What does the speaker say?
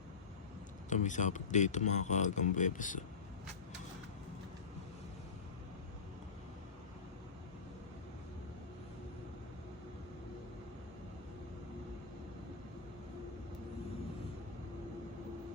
Ito may sapot dito mga kagambebas.